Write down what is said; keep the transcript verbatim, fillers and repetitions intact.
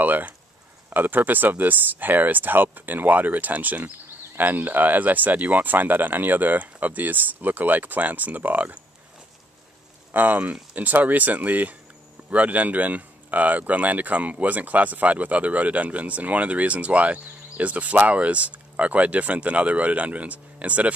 Color. Uh, the purpose of this hair is to help in water retention, and uh, as I said, you won't find that on any other of these look-alike plants in the bog. Um, until recently, Rhododendron uh, groenlandicum wasn't classified with other rhododendrons, and one of the reasons why is the flowers are quite different than other rhododendrons. Instead of